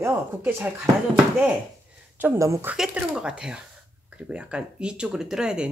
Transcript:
곱게 잘 갈아줬는데 좀 너무 크게 뜰은 것 같아요. 그리고 약간 위쪽으로 뜰어야 되는데.